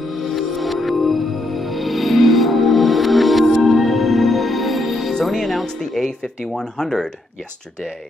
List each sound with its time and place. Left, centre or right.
0.1 s music: centre
5.2 s speech: centre